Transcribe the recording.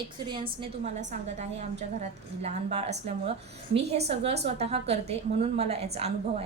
एक्सपिरियन्सने तुम्हाला सांगत आहे. आमच्या घरात लहान बाळ असल्यामुळं मी हे सगळं स्वतः करते, म्हणून मला याचा अनुभव आहे.